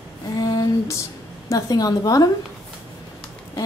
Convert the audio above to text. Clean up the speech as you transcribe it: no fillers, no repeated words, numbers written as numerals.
And nothing on the bottom.